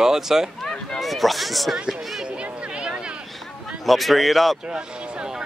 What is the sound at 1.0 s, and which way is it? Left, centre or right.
Speech, centre.